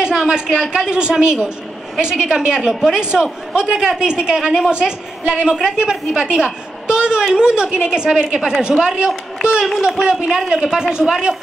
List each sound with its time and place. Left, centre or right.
0.0 s a woman's voice: centre